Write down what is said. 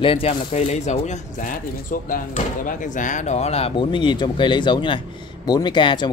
Lên cho em là cây lấy dấu nhá. Giá thì bên shop đang cho bác cái giá đó là 40.000 cho một cây lấy dấu như này, 40k cho một.